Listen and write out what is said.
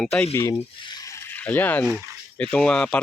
Tie beam. Ayan, itong